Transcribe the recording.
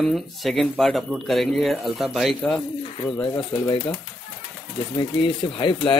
हम second part upload करेंगे अल्ताफ भाई का, फिरोज भाई का, सोहेल भाई का, जिसमें कि सिर्फ हाई फ्लायर।